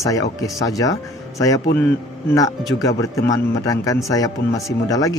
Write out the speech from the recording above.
Saya okey saja. Saya pun nak juga berteman memandangkan saya pun masih muda lagi.